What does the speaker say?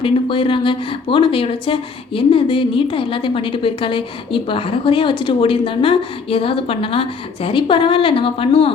அப்படின்னு போயிடுறாங்க. போன கையோட ச்சே என்னது நீட்டாக எல்லாத்தையும் பண்ணிட்டு போயிருக்காளே, இப்போ அரைகுறையாக வச்சுட்டு ஓடி இருந்தான்னா ஏதாவது பண்ணலாம், சரி பரவாயில்ல நம்ம பண்ணுவோம்.